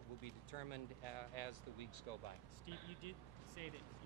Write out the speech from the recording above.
Will be determined as the weeks go by. Steve, you did say that.